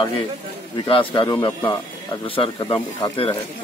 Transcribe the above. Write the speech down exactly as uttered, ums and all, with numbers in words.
आगे विकास कार्यों में अपना अग्रसर कदम उठाते रहे।